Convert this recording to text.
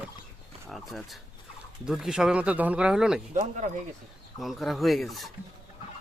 আচ্ছা আচ্ছা, দুধ কি সবে মাত্র দহন করা হলো নাকি? দহন করা হয়ে গেছে। দহন করা হয়ে গেছে।